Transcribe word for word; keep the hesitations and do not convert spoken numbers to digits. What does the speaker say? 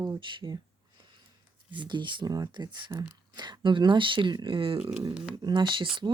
Чи здійснювати це. Ну, наші, е, наші служби.